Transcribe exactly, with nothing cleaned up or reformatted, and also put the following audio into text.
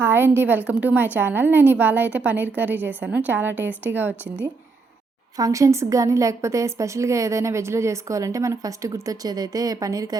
Hi అండి, welcome to my channel. నేను ఇవాళ అయితే పనీర్ కర్రీ చేశాను. చాలా టేస్టీగా వచ్చింది. ఫంక్షన్స్కి కానీ లేకపోతే స్పెషల్గా ఏదైనా వెజ్లో చేసుకోవాలంటే మనకు ఫస్ట్ గుర్తొచ్చేది అయితే పనీర్ కర్రీ.